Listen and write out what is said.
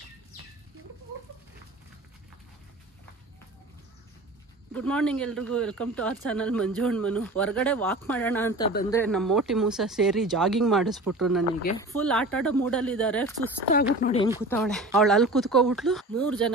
Good morning ಎಲ್ರಿಗೂ, welcome to our channel Manju and Manu. ಹೊರಗಡೆ walk ಮಾಡೋಣ ಅಂತ ಬಂದ್ರೆ ನಮ್ಮ ಮೋಟಿ ಮೂಸ ಸೇರಿ ಜಾಗಿಂಗ್ ಮಾಡಿಸ್ಬಿಟ್ರು ನನಗೆ. ಫುಲ್ ಆಟ ಆಡೋ ಮೂಡಲ್ಲಿದ್ದಾರೆ, ಸುಸ್ತಾಗ್ಬಿಟ್ಟು ನೋಡಿ ಹೆಂಗ್ ಕೂತವಳೆ ಅವಳು. ಅಲ್ಲಿ ಕೂತ್ಕೊಬಿಟ್ಲು. ಮೂರ್ ಜನ.